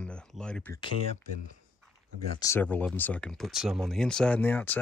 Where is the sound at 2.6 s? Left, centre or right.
Centre.